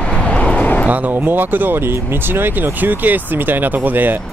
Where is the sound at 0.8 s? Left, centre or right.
Right.